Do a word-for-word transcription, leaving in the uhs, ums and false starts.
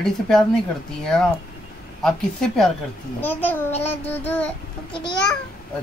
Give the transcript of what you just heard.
Daddy से प्यार नहीं करती हैं आप? आप किससे प्यार करती हैं? ये देख मेरा दूधू फूक दिया।